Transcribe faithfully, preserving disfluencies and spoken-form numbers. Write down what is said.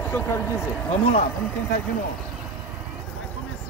O que eu quero dizer? Vamos lá, vamos tentar de novo. Vai começar.